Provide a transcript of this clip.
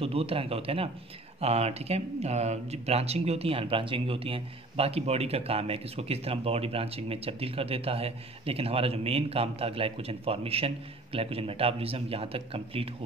तो दो तरह का होता है ना, ठीक है, ब्रांचिंग भी होती है, अनब्रांचिंग भी होती हैं। बाकी बॉडी का काम है कि इसको किस तरह बॉडी ब्रांचिंग में तब्दील कर देता है, लेकिन हमारा जो मेन काम था glycogen formation, glycogen metabolism, यहाँ तक कंप्लीट हो।